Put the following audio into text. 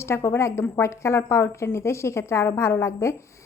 চেষ্টা করবেন একদম হোয়াইট কালার পাউরুটিটা নিতে, সেক্ষেত্রে আরও ভালো লাগবে।